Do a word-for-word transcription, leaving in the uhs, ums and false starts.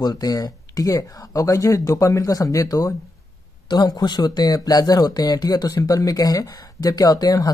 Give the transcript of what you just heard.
बोलते हैं, ठीक है। और गाइस जो डोपामिन का समझे तो तो हम खुश होते हैं, प्लेजर होते हैं, ठीक है। तो सिंपल में कहें जब क्या होते हैं हम।